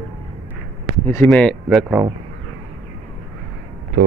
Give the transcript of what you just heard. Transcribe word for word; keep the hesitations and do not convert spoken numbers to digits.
इसी में रख रहा हूँ। तो।